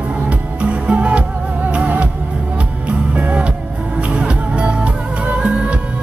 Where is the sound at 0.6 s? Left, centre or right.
Right.